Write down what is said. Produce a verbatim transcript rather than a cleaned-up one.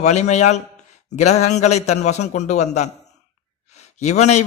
வலிமையால் கிரகங்களை தன் வசம் கொண்டு வந்தான். இவனை.